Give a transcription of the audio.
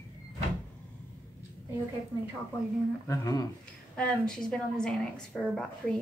Are you okay for me to talk while you're doing that? Uh-huh. She's been on the Xanax for about 3